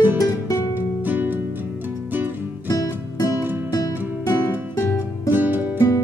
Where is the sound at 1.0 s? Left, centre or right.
Right.